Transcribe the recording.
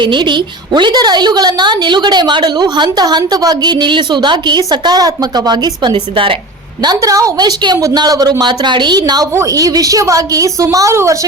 ನೀಡಿ ಉಳಿದ ರೈಲುಗಳನ್ನು ನಿಲುಗಡೆ ಮಾಡಲು ಹಂತ ಹಂತವಾಗಿ ನಿಲ್ಲಿಸುವುದಾಗಿ ಸಕಾರಾತ್ಮಕವಾಗಿ ಸ್ಪಂದಿಸಿದ್ದಾರೆ. ನಂತರ ಉಮೇಶ್ ಕೆ ಮುದ್ನಾಳ್ ಅವರು ಮಾತನಾಡಿ, ನಾವು ಈ ವಿಷಯವಾಗಿ ಸುಮಾರು ವರ್ಷ.